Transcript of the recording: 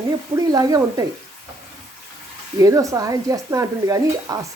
ఎప్పుడు ఇలాగే ఉంటాయి. ఏదో సహాయం చేస్తున్నా అంటుంది కానీ ఆ.